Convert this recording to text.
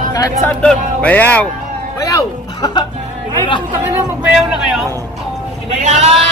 Kahit saan doon. Bayaw! Bayaw! Ay, puta ka na, magbayaw na kayo. Bayaw!